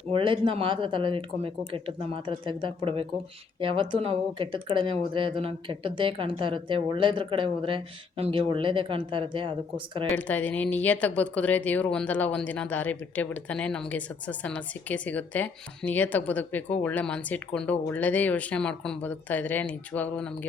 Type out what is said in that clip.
ಒಳ್ಳೇದನ್ನ ಮಾತ್ರ ತಲೇಲಿ ಇಟ್ಕೊಬೇಕು, ಕೆಟ್ಟದನ್ನ ಮಾತ್ರ ತೆಗ್ದಾಕ್ಬಿಡ್ಬೇಕು. ಯಾವತ್ತೂ ನಾವು ಕೆಟ್ಟದ ಕಡೆಯೇ ಹೋದರೆ ಅದು ನಮ್ಗೆ ಕೆಟ್ಟದ್ದೇ ಕಾಣ್ತಾ ಇರುತ್ತೆ, ಒಳ್ಳೇದ್ರ ಕಡೆ ಹೋದರೆ ನಮಗೆ ಒಳ್ಳೆಯದೇ ಕಾಣ್ತಾ ಇರುತ್ತೆ. ಅದಕ್ಕೋಸ್ಕರ ಹೇಳ್ತಾ ಇದ್ದೀನಿ, ನಿಯತ್ತಾಗಿ ಬದುಕಿದ್ರೆ ದೇವರು ಒಂದಲ್ಲ ಒಂದಿನ ದಾರಿ ಬಿಟ್ಟೇ ಬಿಡ್ತಾನೆ, ನಮಗೆ ಸಕ್ಸಸ್ ಅನ್ನೋದು ಸಿಕ್ಕೇ ಸಿಗುತ್ತೆ. ನಿಯತ್ತಾಗಿ ಬದುಕಬೇಕು, ಒಳ್ಳೆ ಮನಸ್ಸಿಟ್ಕೊಂಡು ಒಳ್ಳೆಯದೇ ಯೋಚನೆ ಮಾಡ್ಕೊಂಡು ಬದುಕ್ತಾ ಇದ್ದರೆ ನಿಜವಾಗ್ಲೂ ನಮಗೆ.